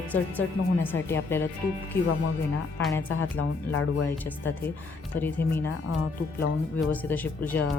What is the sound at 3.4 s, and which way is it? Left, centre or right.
Speech, left.